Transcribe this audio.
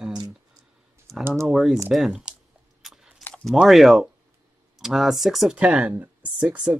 And I don't know where he's been. Mario, 6 of 10. 6 of